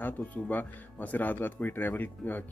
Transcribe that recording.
तो सुबह वहाँ से रात रात को ही ट्रैवल।